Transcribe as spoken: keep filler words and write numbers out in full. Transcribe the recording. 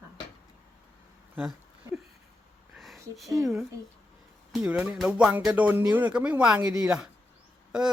ฮะ คิดเองสิ หิวแล้วเนี่ยระวังจะโดนนิ้วเนี่ยก็ไม่วางดีๆล่ะ เออ